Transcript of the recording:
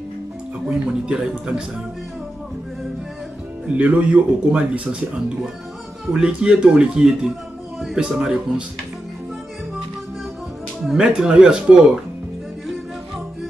Akomi moniteur, aye kotangisa yo. Lelo yo okóma licencié en droit, oleki ye to oleki ye te? Opesanga réponse. Maître na yo ya sport.